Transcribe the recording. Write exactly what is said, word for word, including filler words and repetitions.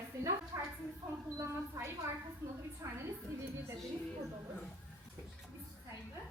Kartın son kullanma tarihi ve arkasında da üç haneli C V V dediğimiz kod olur. Bu siteydi.